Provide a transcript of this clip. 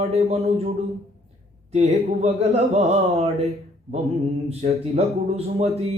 మనుజుడు తేకువగలవాడే వంశతిలకుడు సుమతి.